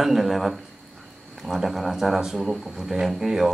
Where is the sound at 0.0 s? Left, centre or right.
Centre.